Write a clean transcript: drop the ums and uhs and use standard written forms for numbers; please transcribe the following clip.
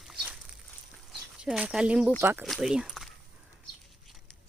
જો આ લીંબુ પાકલ પડ્યું.